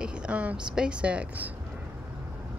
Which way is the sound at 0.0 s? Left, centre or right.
Centre.